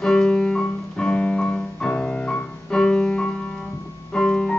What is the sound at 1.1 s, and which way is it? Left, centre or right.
Piano, left.